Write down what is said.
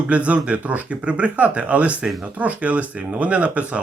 Люблять завжди трошки прибрехати, але сильно, трошки, але сильно. Вони написали.